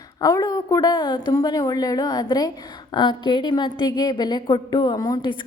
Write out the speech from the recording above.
ಅವಳು ಕೂಡ ತುಂಬಾ ಒಳ್ಳೆಯವಳು, ಆದರೆ ಕೇಡಿ ಮಾತಿಗೆ ಬೆಲೆ ಕೊಟ್ಟು ಅಮೌಂಟ್.